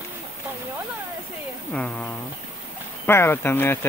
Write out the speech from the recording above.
Toñona decía. Ajá. Pero también este.